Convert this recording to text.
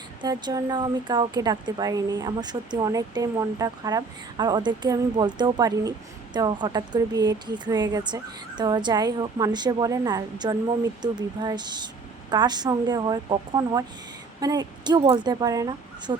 তার জন্য আমি কাউকে ডাকতে পারিনি। আমার সত্যি অনেকটাই মনটা খারাপ, আর ওদেরকে আমি বলতেও পারিনি। তো হঠাৎ করে বিয়ে ঠিক হয়ে গেছে। তো যাই হোক, মানুষে বলে না, জন্ম মৃত্যু বিবাহ কার সঙ্গে হয়, কখন হয়, মানে কেউ বলতে পারে না।